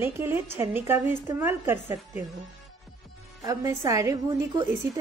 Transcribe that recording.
के लिए छन्नी का भी इस्तेमाल कर सकते हो। अब मैं सारे बूंदी को इसी